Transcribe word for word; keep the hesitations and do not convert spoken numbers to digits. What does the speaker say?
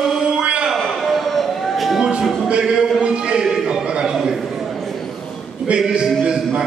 Haleluya. Ukuthi ubeke ubutyebi ngaphakathi kwethu, ubeke izinto.